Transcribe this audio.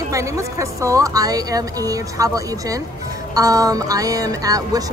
My name is Crystal. I am a travel agent. I am at Wish.